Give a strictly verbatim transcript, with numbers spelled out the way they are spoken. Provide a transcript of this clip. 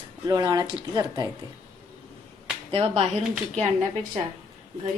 लोणावळा चिक्की करता येते. तेव्हा बाहेरून चिक्की आणण्यापेक्षा घरी.